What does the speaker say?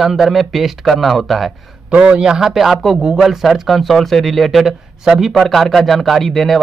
अंदर में पेस्ट करना होता है। तो यहाँ पे आपको Google search console से रिलेटेड सभी प्रकार का जानकारी देने।